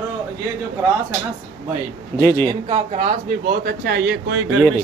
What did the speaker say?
ये जो क्रॉस है ना भाई, जी जी, इनका क्रॉस भी बहुत अच्छा है। ये कोई गर्मी।